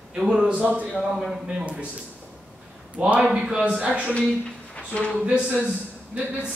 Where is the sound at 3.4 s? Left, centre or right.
Centre.